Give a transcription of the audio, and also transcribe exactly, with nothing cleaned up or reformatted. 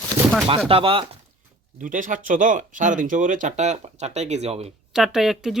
পাঁচটা। পাঁচটা বা দুইটাই সাতশো তো সাড়ে তিনশো করে চারটা চারটায় কেজি হবে। চারটায় এক কেজি।